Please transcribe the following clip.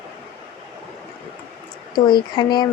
তো এখানে।